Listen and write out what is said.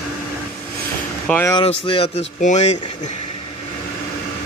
I honestly, at this point,